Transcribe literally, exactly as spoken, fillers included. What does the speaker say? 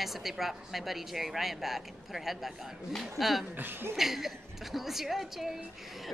Nice if they brought my buddy Jeri Ryan back and put her head back on. Um, don't lose your head, Jerry.